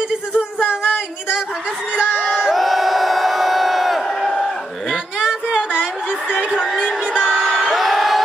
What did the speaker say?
나인뮤지스 손성아입니다. 반갑습니다. 네, 안녕하세요. 나인뮤지스의 경리입니다.